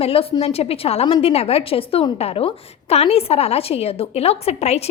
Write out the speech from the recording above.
Smell వస్తుందని చెప్పి చాలామంది దీన్ని అవాయిడ్ చేస్తూ ఉంటారు. కానీ సార్ అలా చేయొద్దు, ఇలా ఒకసారి ట్రై.